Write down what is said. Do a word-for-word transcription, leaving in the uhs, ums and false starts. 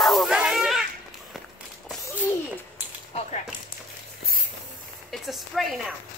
Oh crap. It's a spray now.